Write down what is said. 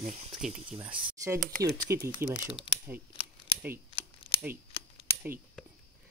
ね、つけていきます。実際に火をつけていきましょう。はい。はい。はい。はい。